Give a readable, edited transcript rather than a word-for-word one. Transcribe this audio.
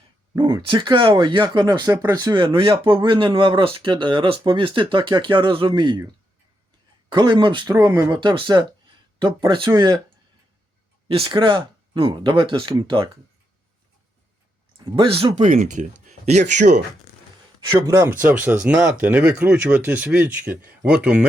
Ну, цікаво, як воно все працює, але я повинен вам розповісти так, як я розумію. Коли ми встромимо те все, то працює іскра, ну, давайте скажемо так, без зупинки. І якщо, щоб нам це все знати, не викручувати свічки, от у